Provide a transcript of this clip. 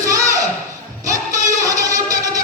ಪದ್ಮವ್ಯೂಹದ.